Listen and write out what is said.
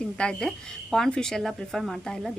ತಿಂತಾ ಇದ್ದೆ. Pond fish ಎಲ್ಲ ಪ್ರಿಫರ್ ಮಾಡ್ತಾ ಇಲ್ಲ.